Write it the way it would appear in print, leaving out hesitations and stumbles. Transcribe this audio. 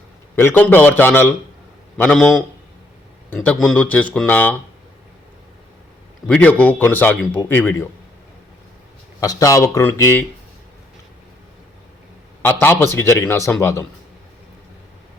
Welcome to our channel. మనము ఇంతకుముందు చేసుకున్న వీడియోకు కొనసాగింపు ఈ వీడియో. అష్టావక్రునికి ఆ తాపసికి జరిగిన సంవాదం.